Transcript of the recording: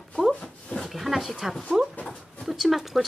잡고 이렇게 하나씩 잡고 또 치마폭을.